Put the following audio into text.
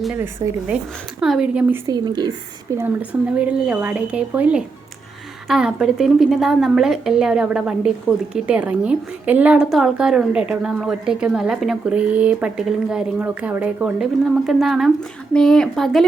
രസമായിരുന്നേ. ആ വീട് ഞാൻ മിസ് ചെയ്യുന്നു കേസ്. പിന്നെ നമ്മുടെ സ്വന്തം വീടല്ലല്ലോ, വാടകയ്ക്കായി പോയില്ലേ. അപ്പോഴത്തേനും പിന്നെ ഇതാ നമ്മൾ എല്ലാവരും അവിടെ വണ്ടിയൊക്കെ ഒതുക്കിയിട്ട് ഇറങ്ങി. എല്ലായിടത്തും ആൾക്കാരുണ്ട് കേട്ടോ. അവിടെ നമ്മൾ ഒറ്റയ്ക്കൊന്നുമല്ല. പിന്നെ കുറേ പട്ടികളും കാര്യങ്ങളൊക്കെ അവിടെയൊക്കെ ഉണ്ട്. പിന്നെ നമുക്കെന്താണ് പകൽ.